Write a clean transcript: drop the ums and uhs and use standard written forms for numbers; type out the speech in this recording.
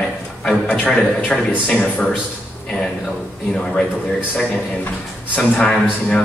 I try to be a singer first, and I write the lyrics second. And sometimes,